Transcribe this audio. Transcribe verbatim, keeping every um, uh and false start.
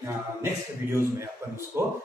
Next videos में अपन उसको।